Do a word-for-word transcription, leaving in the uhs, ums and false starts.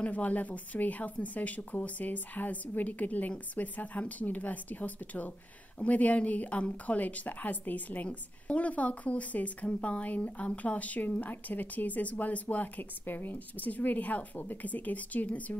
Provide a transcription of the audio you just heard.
One of our level three health and social courses has really good links with Southampton University Hospital, and we're the only um, college that has these links. All of our courses combine um, classroom activities as well as work experience, which is really helpful because it gives students a